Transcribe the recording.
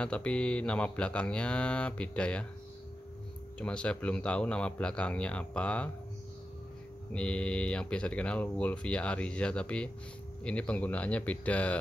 Tapi nama belakangnya beda ya. Cuman saya belum tahu nama belakangnya apa. Ini yang biasa dikenal Wolffia Ariza, tapi ini penggunaannya beda.